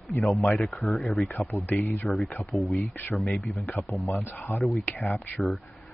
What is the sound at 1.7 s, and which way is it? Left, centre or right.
Speech, left.